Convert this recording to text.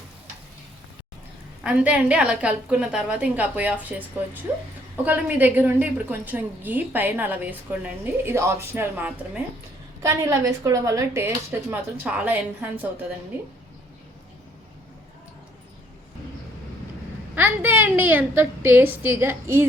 అంతే అండి. అలా కలుపుకున్న తర్వాత ఇంకా పొయ్యి ఆఫ్ చేసుకోవచ్చు. ఒకవేళ మీ దగ్గర ఉండి ఇప్పుడు కొంచెం గీ పైన అలా వేసుకోండి. ఇది ఆప్షనల్ మాత్రమే, కానీ ఇలా వేసుకోవడం వల్ల టేస్ట్ అయితే మాత్రం చాలా ఎన్హాన్స్ అవుతుందండి. అంతే అండి, ఎంతో టేస్టీగా.